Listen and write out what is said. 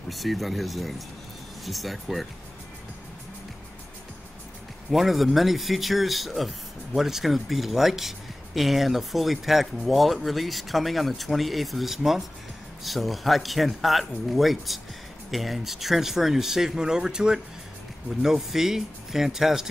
Received on his end. Just that quick. One of the many features of what it's going to be like, and the fully packed wallet release coming on the 28th of this month. So I cannot wait. And transferring your SafeMoon over to it with no fee, fantastic.